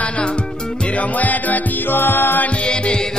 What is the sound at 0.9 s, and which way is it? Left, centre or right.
Music, left.